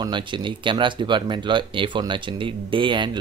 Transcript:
నచ్చింది, కెమెరాస్ డిపార్ట్మెంట్లో ఏ ఫోన్ నచ్చింది, డే అండ్.